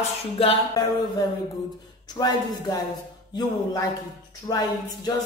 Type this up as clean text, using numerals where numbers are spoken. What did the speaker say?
Sugar, very, very good. Try this, guys. You will like it. Try it. Just.